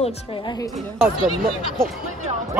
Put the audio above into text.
Looks great. I hate you.